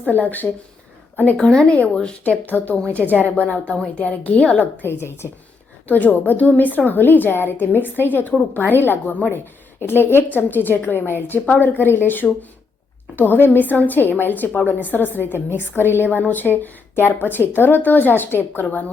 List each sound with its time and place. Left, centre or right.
0.1 s a woman's voice: left
1.4 s a woman's voice: centre
4.6 s a woman's voice: left
5.9 s a woman's voice: left
9.8 s a woman's voice: left